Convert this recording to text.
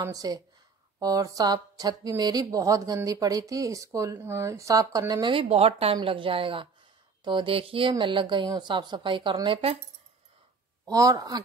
से। और साफ छत भी मेरी बहुत गंदी पड़ी थी, इसको साफ करने में भी बहुत टाइम लग जाएगा। तो देखिए मैं लग गई हूँ साफ सफाई करने पे। और।